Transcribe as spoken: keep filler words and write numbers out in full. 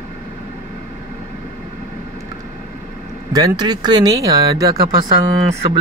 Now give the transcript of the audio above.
Gantry crane ni uh, dia akan pasang sebelah.